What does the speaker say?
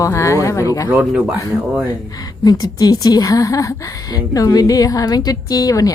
หา โอ้ย แล้วบัดนี้ก็ ลุกรนอยู่บ้านเนี่ยโอ้ย แมงจุจีเจีย แมง น้องวินดี้หาแมงจุจีบัดนี้